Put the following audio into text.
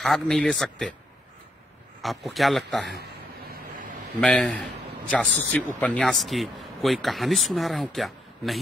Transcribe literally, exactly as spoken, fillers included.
भाग नहीं ले सकते। आपको क्या लगता है मैं जासूसी उपन्यास की कोई कहानी सुना रहा हूं क्या? नहीं।